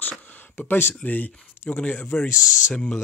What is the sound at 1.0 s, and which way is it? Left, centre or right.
Speech, left.